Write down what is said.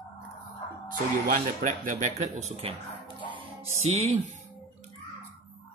So you want the black, the bracket also can. C.